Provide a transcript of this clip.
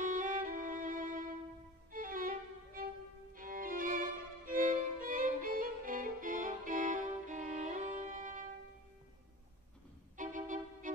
(no speech)